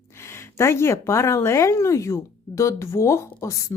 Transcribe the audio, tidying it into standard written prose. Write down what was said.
Та є паралельною до двох основ.